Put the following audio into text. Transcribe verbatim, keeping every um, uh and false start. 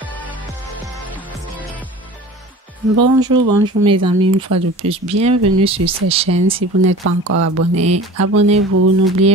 Bonjour, bonjour mes amis, une fois de plus, bienvenue sur cette chaîne. Si vous n'êtes pas encore abonné, abonnez-vous, n'oubliez